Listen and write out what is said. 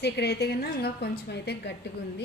ఇక్కడైతే కన్నా ఇంకా కొంచెం అయితే గట్టిగా ఉంది.